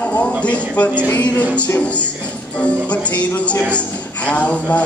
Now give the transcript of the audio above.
Wanted potato chips, potato chips. How about